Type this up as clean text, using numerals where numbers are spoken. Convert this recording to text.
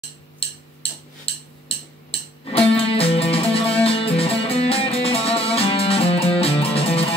(no speech)